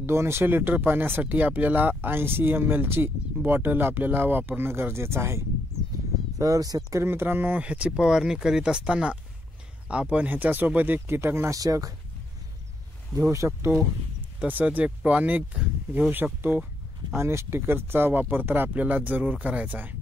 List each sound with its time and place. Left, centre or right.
0.0 s speech: right
6.3 s speech: right
7.1 s speech: right
11.6 s speech: right
13.1 s speech: centre
13.6 s speech: right
14.5 s speech: right
17.1 s speech: right